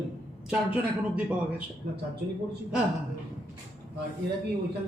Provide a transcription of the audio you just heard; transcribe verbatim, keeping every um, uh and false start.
চারজন এখন অবধি পাওয়া গেছে। না, চারজনই পরিচিত। হ্যাঁ হ্যাঁ। আর এরা কি ওইখান?